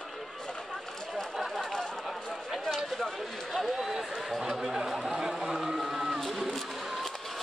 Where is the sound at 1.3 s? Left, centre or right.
Centre.